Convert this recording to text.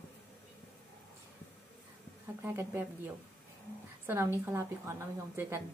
ทักทายกันแป๊บเดียว สำหรับวันนี้ขอลาไปก่อนเนาะพี่น้อง เจอกัน